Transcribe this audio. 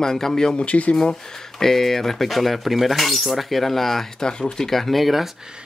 Han cambiado muchísimo respecto a las primeras emisoras que eran estas rústicas negras.